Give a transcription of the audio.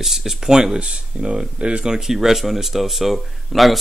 It's pointless. You know, they're just gonna keep retroing this stuff. So I'm not gonna